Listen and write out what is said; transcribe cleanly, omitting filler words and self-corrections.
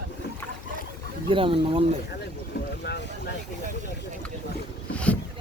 গ্রামের নাম নাই।